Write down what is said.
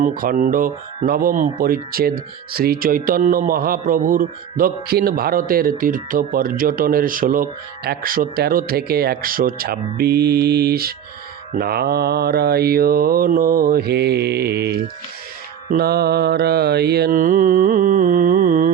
খণ্ড, নবম পরিচ্ছেদ, শ্রী চৈতন্য মহাপ্রভুর দক্ষিণ ভারতের তীর্থ পর্যটনের শ্লোক 113 থেকে 126। নারায়ণ হে নারায়ণ।